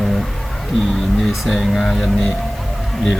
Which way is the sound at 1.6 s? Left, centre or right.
Centre.